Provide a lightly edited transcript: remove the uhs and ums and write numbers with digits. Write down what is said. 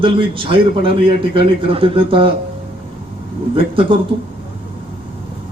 मी जाहीरपणाने या ठिकाणी कृतज्ञता व्यक्त करतो.